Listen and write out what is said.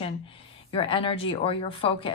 Your energy or your focus.